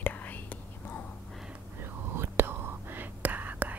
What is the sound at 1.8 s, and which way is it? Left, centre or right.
Whispering, right.